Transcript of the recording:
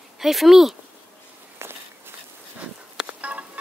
Wait for me.